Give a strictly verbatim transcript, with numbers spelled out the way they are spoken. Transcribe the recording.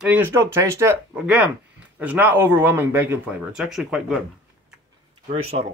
And you can still taste it. Again, it's not overwhelming bacon flavor. It's actually quite good. Very subtle.